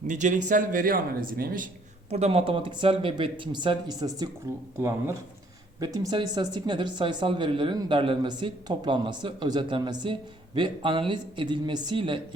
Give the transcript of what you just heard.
Niceliksel veri analizi neymiş? Burada matematiksel ve betimsel istatistik kullanılır. Betimsel istatistik nedir? Sayısal verilerin derlenmesi, toplanması, özetlenmesi ve analiz edilmesiyle